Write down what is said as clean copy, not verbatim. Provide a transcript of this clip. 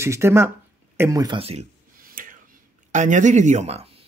Sistema es muy fácil. Añadir idioma.